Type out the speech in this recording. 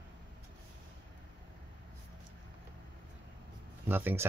Nothing's